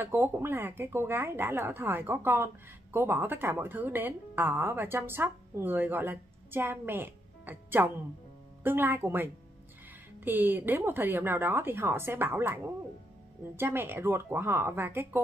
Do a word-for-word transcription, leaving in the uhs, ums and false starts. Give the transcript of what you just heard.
Cô cũng là cái cô gái đã lỡ thời có con, cô bỏ tất cả mọi thứ đến ở và chăm sóc người gọi là cha mẹ chồng tương lai của mình. Thì đến một thời điểm nào đó thì họ sẽ bảo lãnh cha mẹ ruột của họ và cái cô.